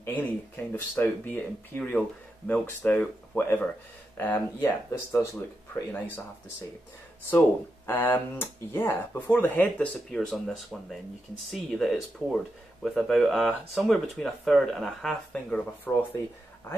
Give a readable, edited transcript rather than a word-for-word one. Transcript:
Any kind of stout, be it imperial, milk stout, whatever. Yeah, this does look pretty nice, I have to say. So, yeah, before the head disappears on this one then, you can see that it's poured with about somewhere between a third and a half finger of a frothy. I